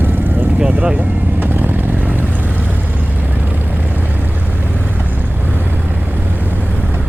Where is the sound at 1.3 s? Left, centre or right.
Right.